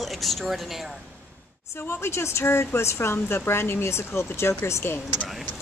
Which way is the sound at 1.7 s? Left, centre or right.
Left.